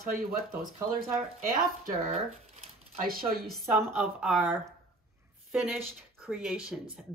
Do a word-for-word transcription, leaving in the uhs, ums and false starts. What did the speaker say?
Tell you what those colors are after I show you some of our finished creations.